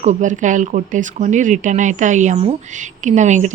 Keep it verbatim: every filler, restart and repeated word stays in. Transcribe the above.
కొబ్బరికాయలు కొట్టేసుకొని రిటర్న్ అయితే అయ్యాము. కింద వెంకట.